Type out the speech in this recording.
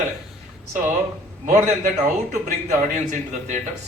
So more than that, how to bring the audience into the theatres.